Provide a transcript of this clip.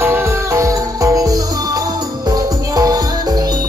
Rino.